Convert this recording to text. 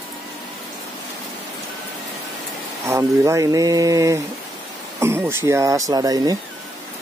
Alhamdulillah ini usia selada ini.